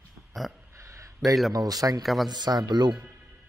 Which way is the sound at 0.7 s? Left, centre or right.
Right.